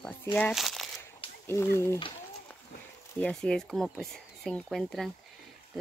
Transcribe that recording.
Pasear y así es como pues se encuentran.